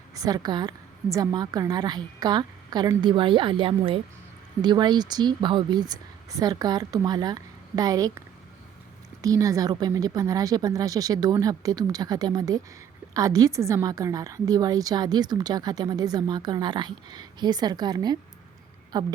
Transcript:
सरकार जमा करणार आहे. का? कारण दिवाळी आल्यामुळे दिवाळीची भाऊबीज सरकार तुम्हाला डायरेक्ट 3000 रुपये म्हणजे 1500 1500 असे दोन हप्ते तुमच्या खात्यामध्ये आधीच जमा करणार, दिवाळीच्या आधीच तुमच्या खात्यामध्ये जमा करणार आहे. हे सरकारने अपडेट.